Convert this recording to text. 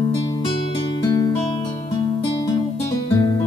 (no speech)